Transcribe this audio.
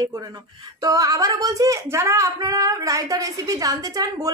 করে নাও। তো আবারও বলছি, যারা আপনারা রায়তা রেসিপি জানতে চান।